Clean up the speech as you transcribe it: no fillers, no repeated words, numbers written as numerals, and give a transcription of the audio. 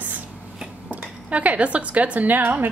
Okay, this looks good. So now I'm going to